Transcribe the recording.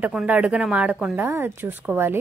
అడుగున మాడకుండా చూసుకోవాలి.